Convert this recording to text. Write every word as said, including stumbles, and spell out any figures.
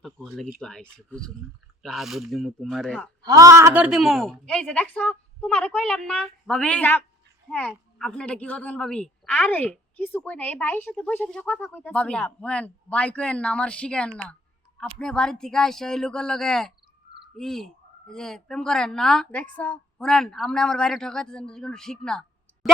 Call লাগি তো আইছে, বুঝো না, তো আদর দিমু তোমারে। হ্যাঁ, আদর দিমু। এই যে দেখছো, তোমারে কইলাম না। ভাবি। যা- হ্যাঁ। আপনি এটা কি কথা ভাবি? আরে কিছু কই না, এই ভাইয়ের সাথে বসে বসে কথা কইতাছিলাম। ভাবি শুনেন, ভাই কইেন না, আমার শিখেন না। আপনি বাড়ি থেকে এসে ওই লোকের লগে ই এই যে প্রেম করেন না? দেখছো? শুনেন, আপনি আমার বাইরে ঠকাইতেছেন, এটা কিন্তু ঠিক না।